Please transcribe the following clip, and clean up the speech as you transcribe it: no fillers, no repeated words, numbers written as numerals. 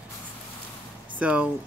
So